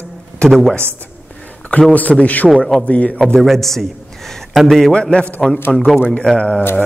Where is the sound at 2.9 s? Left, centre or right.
Left.